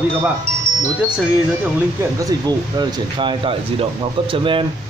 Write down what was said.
Các bạn, nối tiếp series giới thiệu linh kiện các dịch vụ đang được triển khai tại di động cao cấp.vn.